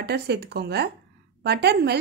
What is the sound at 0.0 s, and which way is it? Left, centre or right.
Speech, right.